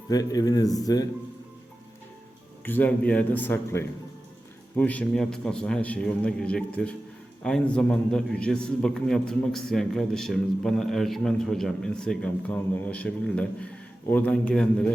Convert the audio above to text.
Ve evinizde güzel bir yerde saklayın. Bu işlemi yaptıktan sonra her şey yoluna girecektir. Aynı zamanda ücretsiz bakım yaptırmak isteyen kardeşlerimiz bana Ercüment Hocam Instagram kanalına ulaşabilirler. Oradan gelenlere